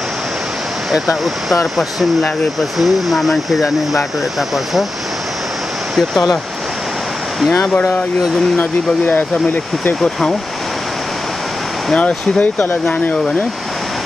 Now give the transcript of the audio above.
यता उत्तर पश्चिम लागेपछि मामाङ्खे जाने बाटो यता पर्छ। त्यो तल यहाँबाट यो जुन नदी बगिरहेछ मैले खिचेको ठाउँ, यहाँबाट सिधै तल जाने हो भने।